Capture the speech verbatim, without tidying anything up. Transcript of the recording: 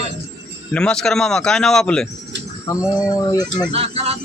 नमस्कार मामा, काय नाव आपलं? हमू एक मध्ये.